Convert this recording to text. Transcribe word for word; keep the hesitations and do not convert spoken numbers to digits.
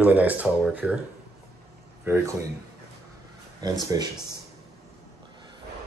Really nice tile work here. Very clean and spacious.